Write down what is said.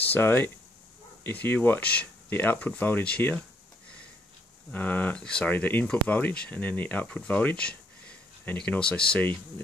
So if you watch the output voltage here, sorry, the input voltage and then the output voltage, and you can also see